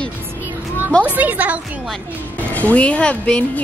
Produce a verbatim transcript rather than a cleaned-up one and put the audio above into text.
Mostly he's the healthy one. We have been here.